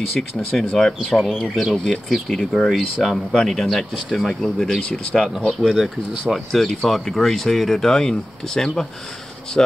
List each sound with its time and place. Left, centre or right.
0.2 s speech: centre
1.1 s speech: centre
4.8 s speech: centre
5.5 s speech: centre